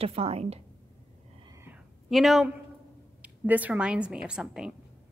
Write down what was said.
To find. You know, this reminds me of something.